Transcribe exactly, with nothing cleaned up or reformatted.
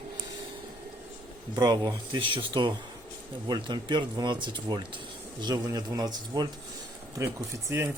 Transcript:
Браво, тисяча сто вольт ампер, дванадцять вольт. Живлення дванадцять вольт при коефіцієнті.